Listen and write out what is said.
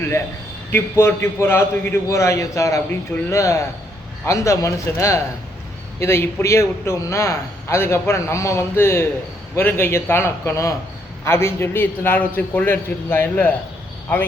இல்லை, டிப்பர் டிப்பராக தூக்கிட்டு போகிறாங்க சார் அப்படின்னு சொல்ல அந்த மனுஷனை இதை இப்படியே விட்டோம்னா அதுக்கப்புறம் நம்ம வந்து வெறும் கையைத்தான் நக்கணும் அப்படின்னு சொல்லி இத்தனை நாள் வச்சு கொள்ளை அடிச்சுக்கிட்டு இருந்தாங்கல்ல அவங்க.